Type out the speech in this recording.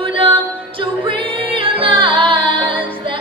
Dumb to realize that.